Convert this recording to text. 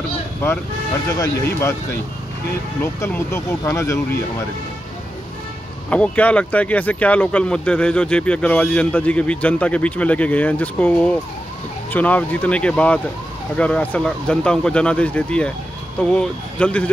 बार हर जगह यही बात कही कि लोकल मुद्दों को उठाना ज़रूरी है हमारे लिए। आपको क्या लगता है कि ऐसे क्या लोकल मुद्दे थे जो जेपी अग्रवाल जी जनता के बीच में लेके गए हैं, जिसको वो चुनाव जीतने के बाद अगर ऐसा जनता उनको जनादेश देती है तो वो जल्दी से